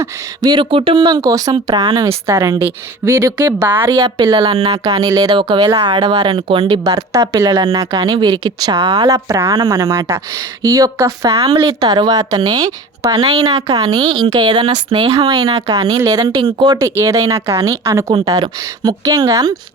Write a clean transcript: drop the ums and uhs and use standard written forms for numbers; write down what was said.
వీరు కుటుంబం కోసం ప్రాణం ఇస్తారండి. వీరికి భార్య పిల్లలన్నా కానీ, లేదా ఒకవేళ ఆడవారు అనుకోండి భర్త పిల్లలన్నా కానీ వీరికి చాలా ప్రాణం అన్నమాట. ఈ యొక్క ఫ్యామిలీ తర్వాతనే పనైనా కానీ, ఇంకా ఏదైనా స్నేహమైనా కానీ, లేదంటే ఇంకోటి ఏదైనా కానీ అనుకుంటారు. ముఖ్యంగా.